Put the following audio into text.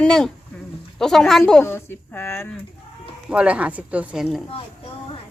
หนึ่ง ตัว2,000ผู้ โต10,000 ว่าเลย50ตัว100,000 100 โต